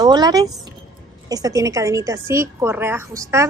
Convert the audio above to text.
Dólares. Esta tiene cadenita así, correa ajustada.